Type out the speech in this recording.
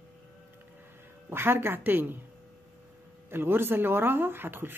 وهرجع تاني الغرزة اللي وراها هدخل.